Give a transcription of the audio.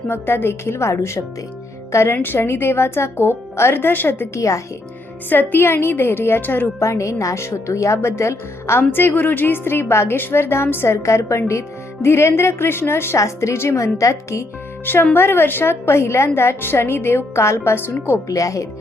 देखील वाढू शकते, कारण शनिदेवाचा कोप अर्धशतकी आहे. सती आणि धैर्याच्या रूपाने नाश होतो. याबद्दल आमचे गुरुजी श्री बागेश्वर धाम सरकार पंडित धीरेंद्र कृष्ण शास्त्रीजी म्हणतात की 100 वर्षात पहिल्यांदाच शनिदेव कालपासून कोपले आहेत.